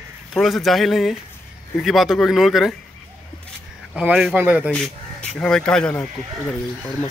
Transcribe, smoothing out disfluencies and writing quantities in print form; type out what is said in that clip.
थोड़ा सा जाहिल नहीं है, इनकी बातों को इग्नोर करें। हमारे इरफान भाई बताएंगे। इरफान भाई कहाँ जाना है आपको? इधर जाइए और मस्त।